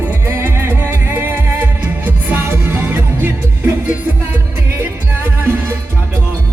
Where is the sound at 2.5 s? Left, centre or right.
Right.